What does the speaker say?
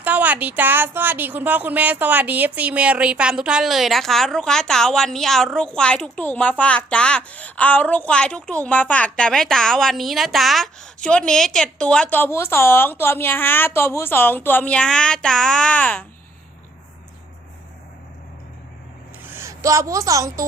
สวัสดีจ้า สวัสดีคุณพ่อคุณแม่ สวัสดี FC เมรีฟาร์มทุกท่านเลยนะคะ ลูกค้าจ๋าวันนี้เอาลูกควายถูกๆมาฝากจ้า เอาลูกควายถูกๆมาฝากจ้าแม่จ๋าวันนี้นะจ๊ะชุดนี้7ตัวตัวผู้2ตัวเมีย5ตัวผู้2ตัวเมีย5จ้า ตัวผู้2ตั